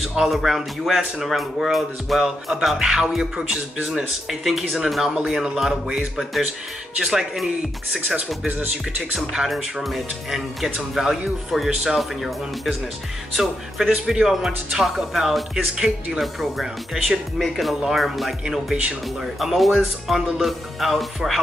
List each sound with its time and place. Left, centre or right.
0.0 s speech: centre
4.3 s speech: centre
8.5 s speech: right
9.1 s speech: centre
13.8 s speech: centre